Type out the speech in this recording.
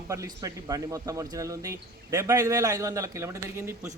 Bumper list పెట్టి బండి మొత్తం ఒరిజినల్ ఉంది. 75,500 కిలోమీటర్ తిరిగింది. పుష్.